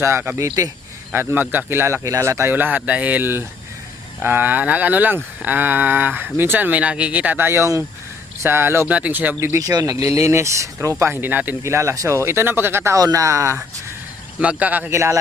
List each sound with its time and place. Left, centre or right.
0.0 s speech: right
1.1 s speech: right
2.0 s speech: right
2.5 s speech: right
8.9 s speech: centre
9.4 s speech: right
11.6 s speech: right
14.3 s speech: centre
14.8 s speech: right